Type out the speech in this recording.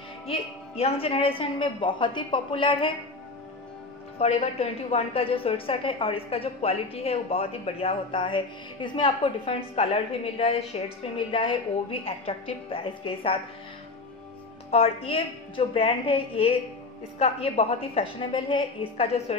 ये young generation में बहुत ही पॉपुलर है। फॉरएवर 21 का जो स्वेट शर्ट है और इसका जो क्वालिटी है वो बहुत ही बढ़िया होता है। इसमें आपको डिफरेंट कलर भी मिल रहा है, शेड्स भी मिल रहा है, वो भी अट्रैक्टिव प्राइस के साथ। और ये जो ब्रांड है ये बहुत ही फैशनेबल है। इसका जो स्वेट